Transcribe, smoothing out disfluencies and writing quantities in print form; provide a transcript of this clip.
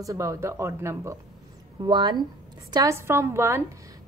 About the odd number. 1 starts from 1.